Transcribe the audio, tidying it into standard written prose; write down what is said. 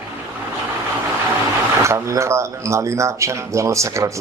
Kallada Nalinakshan general secretary.